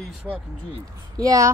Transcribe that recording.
These fucking Jeeps. Yeah.